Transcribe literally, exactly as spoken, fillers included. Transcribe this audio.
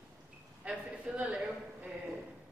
Er fede at lave. Øh,